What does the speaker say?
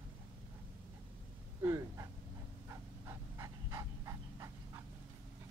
Ee.